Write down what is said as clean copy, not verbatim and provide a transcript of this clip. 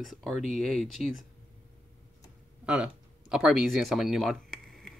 This RDA, jeez. I don't know. I'll probably be using this on my new mod.